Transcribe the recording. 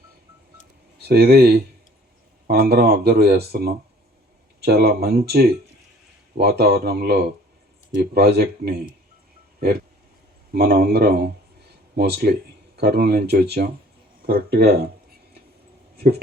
So ఇది మనందరం observe చేస్తున్నాం. చాలా మంచి వాతావరణంలో ఈ ప్రాజెక్ట్ని మనం అందరం మోస్ట్లీ కర్నూలు నుంచి వచ్చాం. కరెక్ట్గా 50.